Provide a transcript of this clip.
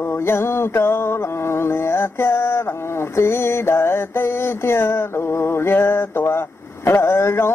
dân trâu lòng nè thiên lòng tí đại tây thiên lù lia tua lợ rong.